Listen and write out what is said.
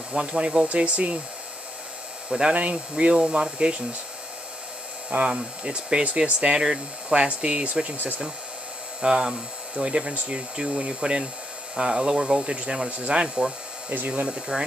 120 volts AC without any real modifications. It's basically a standard Class D switching system. The only difference you do when you put in a lower voltage than what it's designed for is you limit the current.